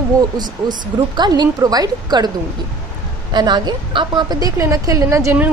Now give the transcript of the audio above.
वो उस ग्रुप का लिंक प्रोवाइड कर दूंगी। एंड आगे आप वहाँ पे देख लेना, खेल लेना, जेन्युइन।